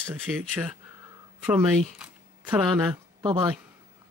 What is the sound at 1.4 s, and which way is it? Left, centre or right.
Speech, centre.